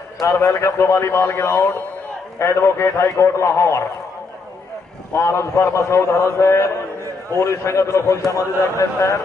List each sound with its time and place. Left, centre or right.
0.2 s a man's voice: left
5.1 s a man's voice: left